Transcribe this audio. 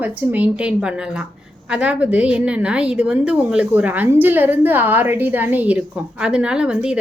வச்சு மெயின்டைன் பண்ணலாம். அதாவது என்னென்னா, இது வந்து உங்களுக்கு ஒரு 5லேருந்து 6 அடி தானே இருக்கும். அதனால வந்து இதை